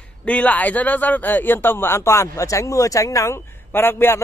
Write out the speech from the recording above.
Đi lại rất rất, rất yên tâm và an toàn và tránh mưa tránh nắng. Và đặc biệt.